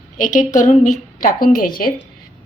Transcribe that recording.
एक एक करून मिक्स टाकून घ्यायचे.